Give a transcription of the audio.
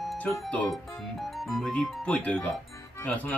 ちょっと無理っぽいというか、なんかそんな。